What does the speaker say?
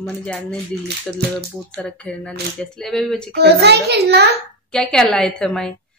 ମାନେ ଜାଣିନି, ଡିଲିଟ୍ କରିଦେଲେ। ବହୁତ ସାରା ଖେଳନା ନେଇକି ଆସିଲେ, ଏବେ ବି ଅଛି ଖେଳନା। क्या क्या लाए थे माई?